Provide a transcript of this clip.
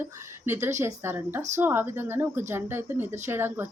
నిద్ర చేస్తారంట. సో ఆ విధంగానే ఒక జంట అయితే నిద్ర చేయడానికి.